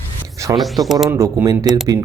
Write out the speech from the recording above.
শনাক্তকরণ ডকুমেন্টের প্রিন্ট।